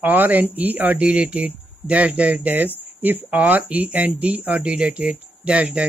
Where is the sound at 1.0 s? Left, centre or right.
Right.